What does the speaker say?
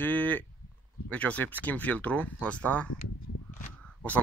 Și deci o să-i schimb filtrul ăsta. O să